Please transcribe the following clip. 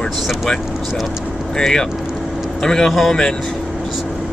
Subway. So there you go. I'm gonna go home and just